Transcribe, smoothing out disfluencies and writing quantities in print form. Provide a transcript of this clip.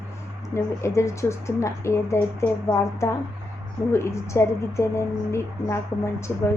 నువ్వు ఎదురు చూస్తున్న ఏదైతే వార్త, నువ్వు ఇది జరిగితేనే నాకు మంచి.